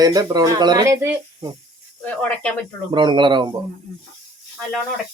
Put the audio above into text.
അതിന്റെ brown colour. എന്നാലേ ഇത് ഉടയ്ക്കാൻ പറ്റുള്ളൂ. ബ്രൗൺ കളർ ആവുമ്പോ. നല്ലോണം.